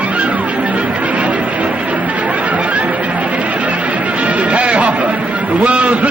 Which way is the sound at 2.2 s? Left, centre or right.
Right.